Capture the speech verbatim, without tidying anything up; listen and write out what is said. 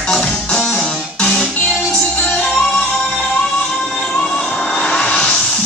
Into the light.